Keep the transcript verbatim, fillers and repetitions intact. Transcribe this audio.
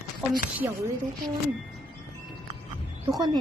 อมเขียวเลยทุกคน ทุกคนเห็น